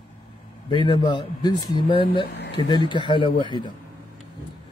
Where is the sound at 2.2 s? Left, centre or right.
Left.